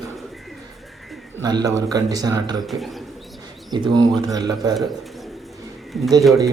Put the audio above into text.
நல்ல ஒரு கண்டிஷனாக இருக்குது. இதுவும் ஒரு நல்ல பேர். இந்த ஜோடி.